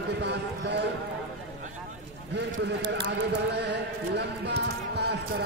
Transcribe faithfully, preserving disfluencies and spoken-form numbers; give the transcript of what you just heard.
के पास बॉल, गेंद को लेकर आगे बढ़ रहे हैं, लंबा पास करा।